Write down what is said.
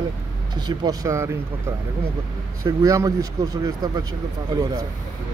Ci si possa rincontrare. Comunque seguiamo il discorso che sta facendo Fabrizio. Allora,